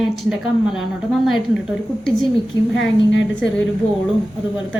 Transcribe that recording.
മാറ്റിന്റെ കമ്മലാണ് കേട്ടോ. നന്നായിട്ടുണ്ട് കേട്ടോ. ഒരു കുട്ടി ജിമിക്കും ഹാങ്ങിങ് ആയിട്ട് ചെറിയൊരു ബോളും അതുപോലെ തന്നെ.